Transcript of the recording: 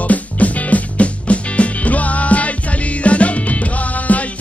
No hay salida, no, no hay.